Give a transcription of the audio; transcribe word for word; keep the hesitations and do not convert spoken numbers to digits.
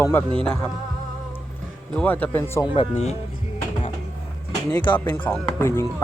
ทรงแบบนี้นะครับ หรือว่าจะเป็นทรงแบบนี้ นะครับ อันนี้ก็เป็นของปืนยิง